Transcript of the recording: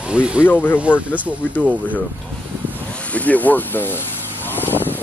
We over here working. That's what we do over here. We get work done.